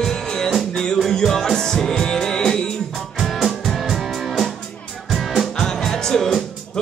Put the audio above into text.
In New York City. I had to.